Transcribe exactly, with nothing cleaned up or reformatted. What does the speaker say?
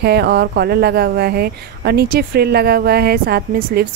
है और कॉलर लगा हुआ है और नीचे फ्रिल लगा हुआ है, साथ में स्लीव्स।